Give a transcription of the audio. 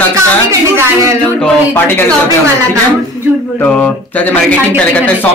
तो पार्टी करने चलते हैं, ठीक है। तो चलते मार्केटिंग पहले करते हैं।